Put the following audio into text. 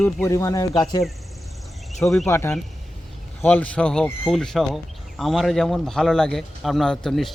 পরিমাণে গাছের ছবি পাঠান, ফল সহ ফুল সহ। আমারও যেমন ভালো লাগে, আপনারা তো নিশ্চয়ই।